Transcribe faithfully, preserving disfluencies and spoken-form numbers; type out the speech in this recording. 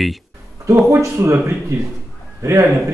Кто хочет сюда прийти, реально.